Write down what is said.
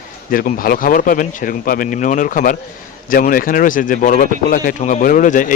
যেরকম ভালো খাবার পাবেন সেরকম পাবেন নিম্নমানের খাবার। যেমন এখানে রয়েছে যে বড় বাপের পোলা খায় ঠোঙা ভরে ভরে যায়।